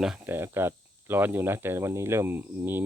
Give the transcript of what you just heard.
นะแต่อากาศร้อนอยู่นะ แต่วันนี้เริ่มมี